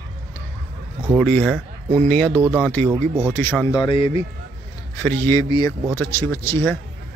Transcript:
घोड़ी है, 19 या 2 दांत ही होगी, बहुत ही शानदार है ये भी। फिर ये भी एक बहुत अच्छी बच्ची है।